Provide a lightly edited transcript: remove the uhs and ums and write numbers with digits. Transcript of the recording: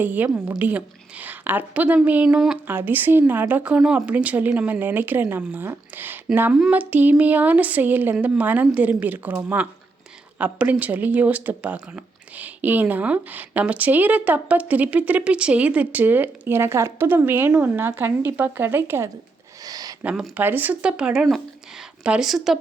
செய்ய முடியும். அற்புதம் வேணும், அதிசயம் நடக்கணும் அப்படின்னு சொல்லி நம்ம நினைக்கிற நம்ம தீமையான செயல்லேருந்து மனம் திரும்பி இருக்கிறோமா அப்படின்னு சொல்லி யோசித்து பார்க்கணும். ஏன்னா நம்ம செய்கிற தப்பை திருப்பி திருப்பி செய்துட்டு எனக்கு அற்புதம் வேணும்னா கண்டிப்பாக கிடைக்காது. நம்ம பரிசுத்தப்படணும். பரிசுத்த.